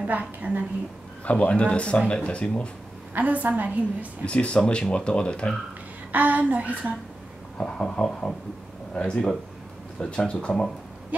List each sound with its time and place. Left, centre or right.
0.0 s a woman's voice: right
1.2 s speech: left
3.2 s a woman's voice: right
4.2 s speech: left
6.1 s a woman's voice: right
7.5 s speech: centre
8.9 s speech: left